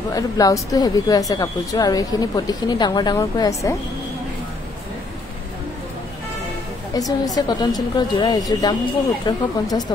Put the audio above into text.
এইটো ব্লাউজটো হেভিকৈ আছে কাপোৰযোৰ আৰু এইখিনি পতিখিনি ডাঙৰ ডাঙৰকৈ আছে। এইযোৰ হৈছে কটন চিল্কৰ যোৰা, এইযোৰ দাম হ'ব 1750 টকা।